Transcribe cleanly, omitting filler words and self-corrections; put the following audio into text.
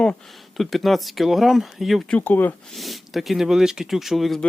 Тут 15 кг є в тюкове. Такий невеличкий тюк чоловік збив.